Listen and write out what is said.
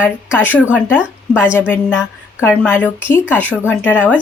আর কাসর ঘণ্টা বাজাবেন না, কারণ মা লক্ষ্মী কাসর ঘণ্টার আওয়াজ।